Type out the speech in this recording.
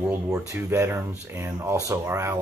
World War II veterans and also our